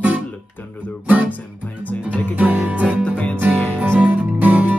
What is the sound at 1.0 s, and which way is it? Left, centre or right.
Music, right.